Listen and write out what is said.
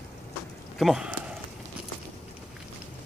Come on.